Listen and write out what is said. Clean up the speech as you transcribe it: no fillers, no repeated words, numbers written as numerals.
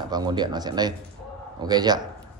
Và nguồn điện nó sẽ lên. Ok chưa?